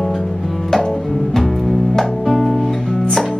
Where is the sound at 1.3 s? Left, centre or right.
Centre.